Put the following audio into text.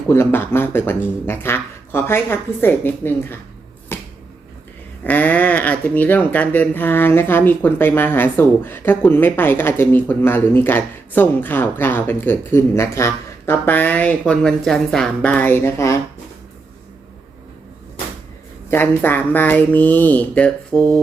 คุณลำบากมากไปกว่านี้นะคะ ขอไพ่ทักพิเศษนิดนึงค่ะ อาจจะมีเรื่องของการเดินทางนะคะ มีคนไปมาหาสู่ ถ้าคุณไม่ไปก็อาจจะมีคนมาหรือมีการส่งข่าวคราวกันเกิดขึ้นนะคะ ต่อไปคนวันจันทร์3ใบนะคะ จันทร์3ใบมี The Fool